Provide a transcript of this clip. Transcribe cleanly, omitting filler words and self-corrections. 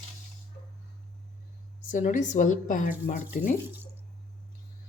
So ನೋಡಿ, ಸ್ವಲ್ಪ add ಮಾಡ್ತೀನಿ.